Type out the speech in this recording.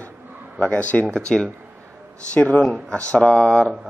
Pakai sin kecil. Sirrun asrar.